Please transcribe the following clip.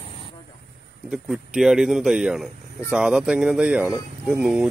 ഇത് കുറ്റിയാടി എന്നൊരു തൈയാണ്. സാധാ തെങ്ങിന് തൈയാണ്. ഇത്.